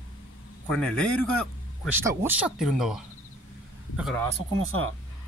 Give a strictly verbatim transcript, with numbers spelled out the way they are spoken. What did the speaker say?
これね、レールが、これ下落ちちゃってるんだわ。だからあそこのさ、